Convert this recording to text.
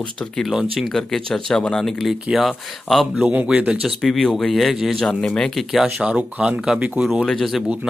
Poster की launching करके चर्चा बनाने के लिए किया। अब लोगों को ये दिलचस्पी भी हो गई है ये जानने में कि क्या शाहरुख खान का भी कोई रोल है जैसे भूतनाथ।